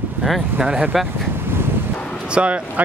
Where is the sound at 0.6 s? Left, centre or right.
Centre.